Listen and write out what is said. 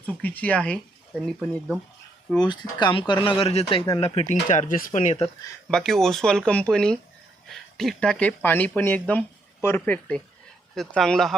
चुकीची आहे. त्यांनी पण एकदम व्यवस्थित काम करणं गरजेचं आहे. त्यांना फिटिंग चार्जेस पण येतात. बाकी ओसवाल कंपनी ठीकठाक आहे, पाणी पण एकदम परफेक्ट आहे. तर चांगला हा.